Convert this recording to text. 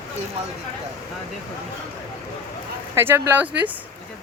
ये माल दिखता है. ह्याच्यात ब्लाऊज पीस?